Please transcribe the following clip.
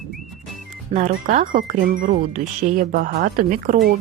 На руках, окрім бруду, ще є багато мікробів.